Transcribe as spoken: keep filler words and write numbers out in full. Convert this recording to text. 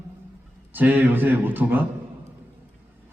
제 요새 모토가.